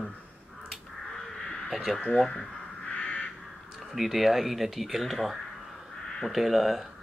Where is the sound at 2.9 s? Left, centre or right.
Left.